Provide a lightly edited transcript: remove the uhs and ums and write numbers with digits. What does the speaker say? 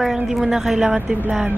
Parang di mo na kailangan timplahan.